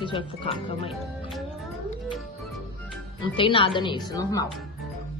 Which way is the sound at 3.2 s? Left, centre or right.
Centre.